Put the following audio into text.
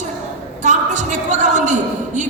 Competition ఎక్కువగా ఉంది. ఈ.